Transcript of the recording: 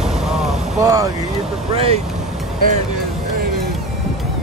Oh, fuck, he hit the brake. There it is, there it is.